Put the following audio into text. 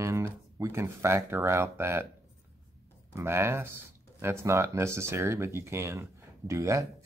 And we can factor out that mass. That's not necessary, but you can do that.